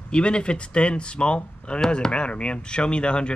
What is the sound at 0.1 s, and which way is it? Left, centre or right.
Speech, left.